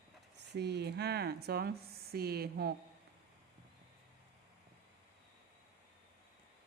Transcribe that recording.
45246